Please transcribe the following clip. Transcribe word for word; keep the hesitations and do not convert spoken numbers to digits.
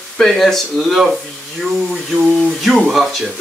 P S love you, you, you, hartje.